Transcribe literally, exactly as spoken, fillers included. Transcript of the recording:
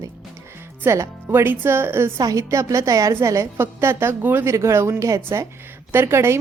नाही. चला, वडीचं साहित्य आपलं तयार झालं आहे. फक्त आता गूळ विरघळवून घ्यायचा आहे. तर कढई.